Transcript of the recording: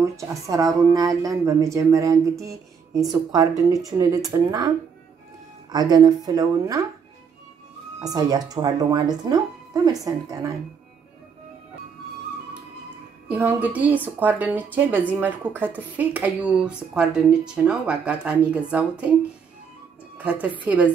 አሰራሩ እናያለን። በመጀመሪያ እንግዲህ ስኳር ድንቹን እልጥና አገነፍለውና አሳያችኋለሁ ማለት ነው። ተመልሰን እንገናኝ። ይኸው እንግዲህ ስኳር ድንቼ በዚህ መልኩ ከትፌ፣ ቀዩ ስኳር ድንች ነው በአጋጣሚ የገዛሁትኝ፣ ከትፌ በዚህ